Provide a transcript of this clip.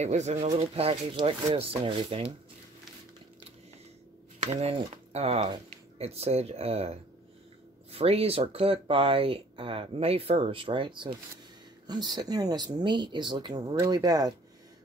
It was in a little package like this and everything. And then it said freeze or cook by May 1st, right? So I'm sitting there and this meat is looking really bad.